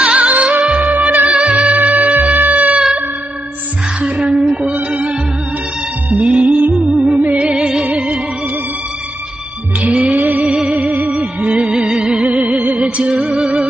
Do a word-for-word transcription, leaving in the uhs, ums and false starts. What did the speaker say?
사랑과 미움의 계절.